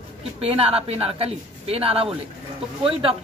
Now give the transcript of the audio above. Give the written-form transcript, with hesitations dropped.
कि पेन आ रहा, पेन आ रहा, कल ही पेन आ रहा बोले तो कोई डॉक्टर।